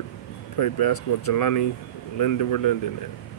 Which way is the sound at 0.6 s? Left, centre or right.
Left.